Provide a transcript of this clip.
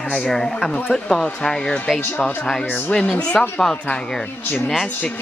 Tiger. I'm a football tiger, baseball tiger, women's softball tiger, gymnastic.